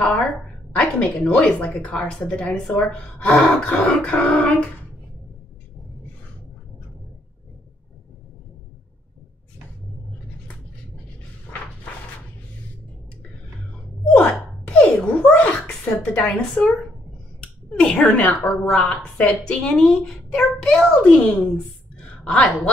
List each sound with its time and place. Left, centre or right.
0.7 s a woman's voice: centre
14.1 s a sound: centre
17.7 s a woman's voice: centre